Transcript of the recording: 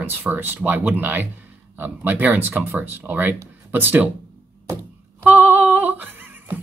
First. Why wouldn't I? My parents come first, all right? But still. Ah!